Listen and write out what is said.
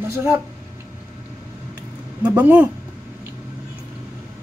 Masarap. Mabango.